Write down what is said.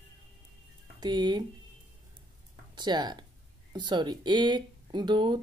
3 4, sorry 1 2।